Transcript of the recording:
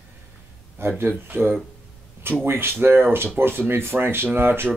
I did 2 weeks there. I was supposed to meet Frank Sinatra,